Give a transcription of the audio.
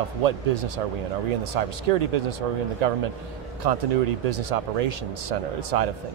What business are we in? Are we in the cybersecurity business, or are we in the government continuity business operations center side of things?